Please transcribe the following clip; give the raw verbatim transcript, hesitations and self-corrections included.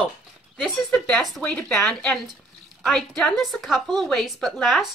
This is the best way to band, and I've done this a couple of ways, but last